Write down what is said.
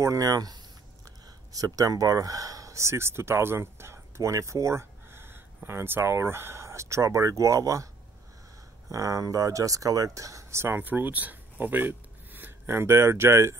California, September 6, 2024. It's our strawberry guava, and I just collect some fruits of it, and they are